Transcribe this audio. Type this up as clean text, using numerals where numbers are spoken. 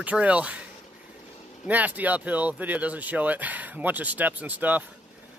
Trail. Nasty uphill. Video doesn't show it. A bunch of steps and stuff.